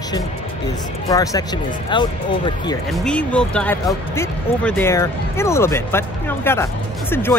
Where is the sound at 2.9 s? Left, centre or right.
Centre.